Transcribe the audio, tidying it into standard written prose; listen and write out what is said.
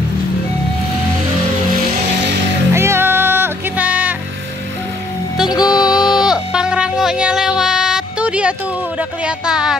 Ayo kita tunggu Pangrangonya lewat. Tuh dia tuh udah kelihatan.